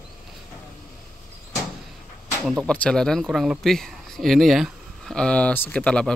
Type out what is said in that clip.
Untuk perjalanan kurang lebih ini ya, sekitar 8.